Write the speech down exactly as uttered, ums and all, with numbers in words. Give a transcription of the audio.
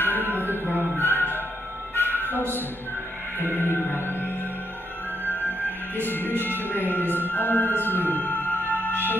Any other ground, closer than any ground. This rich terrain is always new, shaped.